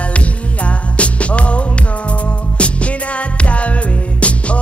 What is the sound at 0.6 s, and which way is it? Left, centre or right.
Music, left.